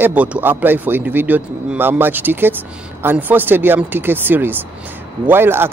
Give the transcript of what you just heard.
Able to apply for individual match tickets and for stadium ticket series, while.